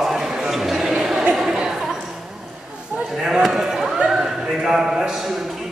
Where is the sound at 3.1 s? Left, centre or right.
Centre.